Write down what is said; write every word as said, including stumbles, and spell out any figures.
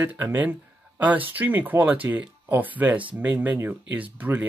I mean, uh, streaming quality of this main menu is brilliant.